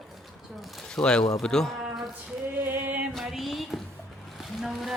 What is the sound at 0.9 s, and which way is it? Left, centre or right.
Speech, centre.